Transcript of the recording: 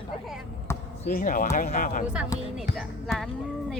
ซื้อที่ไหนวะ5,000 หนูสั่งมีเน็ตอะร้านใน